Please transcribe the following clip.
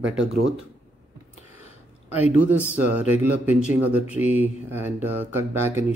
Better growth. I do this regular pinching of the tree and cut back any